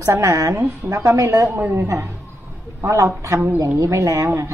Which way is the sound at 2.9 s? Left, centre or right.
Right.